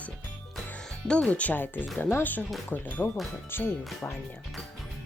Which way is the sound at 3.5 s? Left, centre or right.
Left.